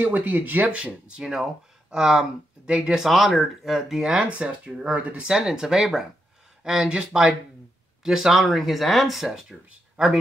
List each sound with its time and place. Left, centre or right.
0.0 s speech: right
0.7 s speech: right
3.0 s speech: centre
4.0 s speech: centre
5.2 s speech: centre
10.0 s speech: right